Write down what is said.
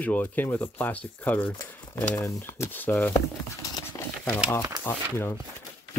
It came with a plastic cover, and it's kind of off, you know,